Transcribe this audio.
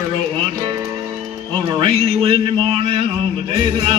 I wrote one on a rainy, windy morning on the day that I